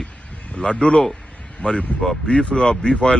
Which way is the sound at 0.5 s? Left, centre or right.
Left.